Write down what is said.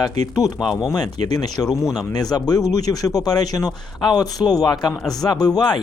Так і тут мав момент. Єдине, що румунам не забив, влучивши поперечину, а от словакам забиває.